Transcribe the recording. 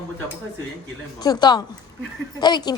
เจ้าบ่เคยซื้อหยังกินเลยบ่ ถูกต้อง แต่ไปกิน